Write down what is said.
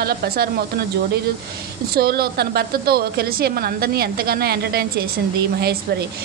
ప్రసారమవుతున్న జోడీలు షోలో తన భర్తతో కలిసి మనందరినీ ఎంతగానో ఎంటర్టైన్ చేసింది మహేశ్వరి.